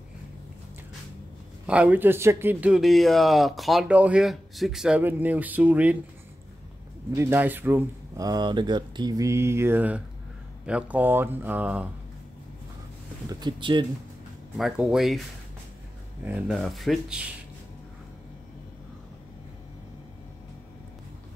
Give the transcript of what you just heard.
Hi, we just check into the condo here, 6 Avenue Surin. Really nice room. They got TV, aircon, the kitchen, microwave, and fridge.